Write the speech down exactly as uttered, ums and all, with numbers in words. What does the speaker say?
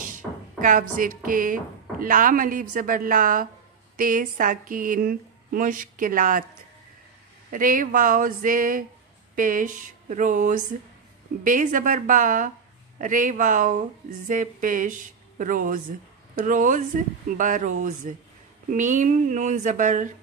काफ ज़िर के, लाम अलिफ ज़बर ला, ते साकिन मुश्किलात। रे वाव ज़े पेश रोज़, बे ज़बर बा, रे वाव ज़े पेश रोज़, रोज़ बरोज़। मीम नून ज़बर।